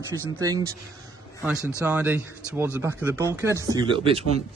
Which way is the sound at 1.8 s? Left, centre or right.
Centre.